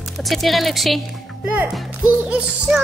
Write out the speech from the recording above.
Wat zit hier in, Luxie? Maar die is zo.